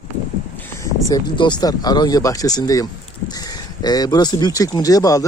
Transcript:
Sevgili dostlar, Aronya bahçesindeyim. Burası Büyükçekmece'ye bağlı.